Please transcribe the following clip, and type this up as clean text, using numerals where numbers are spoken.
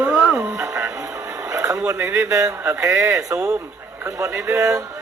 ข้างบนอีกนิดนึง โอเค ซูม ข้างบนนิดนึง